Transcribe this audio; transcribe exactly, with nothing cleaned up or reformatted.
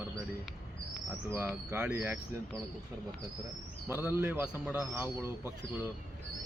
ಮರದಡಿ ಅಥವಾ ಗಾಳಿ, ಆಕ್ಸಿಜನ್ ತೊಗೊಳಕ್ಕೋಸ್ಕರ ಬರ್ತಾ ಇರ್ತಾರೆ. ಮರದಲ್ಲಿ ವಾಸ ಮಾಡೋ ಹಾವುಗಳು, ಪಕ್ಷಿಗಳು.